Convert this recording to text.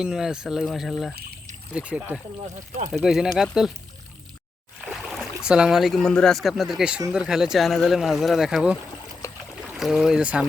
মাশাআল্লাহ মাশাআল্লাহ, দেখছি একটা কইছি না কাতল। আসসালামু আলাইকুম বন্ধুরা, আজকে আপনাদেরকে সুন্দর খালে চায়না জালে মাছ ধরা দেখাবো। তো এই যে সামনে।